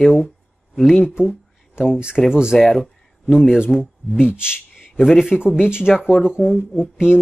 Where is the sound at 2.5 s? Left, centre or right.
Centre.